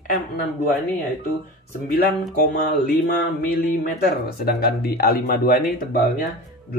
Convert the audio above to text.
M62 ini yaitu 9,5 mm, sedangkan di A52 ini tebalnya